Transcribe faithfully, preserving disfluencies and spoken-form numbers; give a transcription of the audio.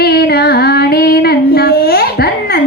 நானே நன்னா. தன்னன்.